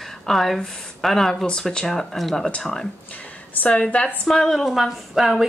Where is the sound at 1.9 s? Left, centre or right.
Centre; by 4.1 s left.